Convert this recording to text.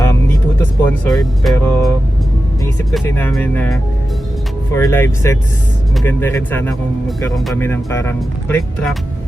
Hindi po ito sponsored, pero naisip kasi namin na for live sets, maganda rin sana kung magkaroon kami ng parang click track.